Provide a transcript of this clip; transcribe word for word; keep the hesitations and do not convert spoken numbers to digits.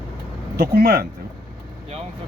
Документи. Я вам вже